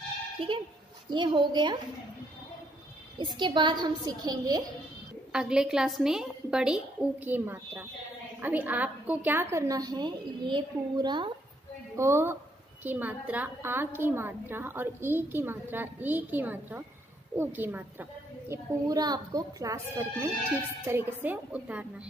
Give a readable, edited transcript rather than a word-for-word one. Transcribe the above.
ठीक है, ये हो गया। इसके बाद हम सीखेंगे अगले क्लास में बड़ी ऊ की मात्रा। अभी आपको क्या करना है, ये पूरा अ की मात्रा, आ की मात्रा और ई की मात्रा, ई की मात्रा, ऊ की मात्रा, ये पूरा आपको क्लास वर्क में ठीक तरीके से उतारना है।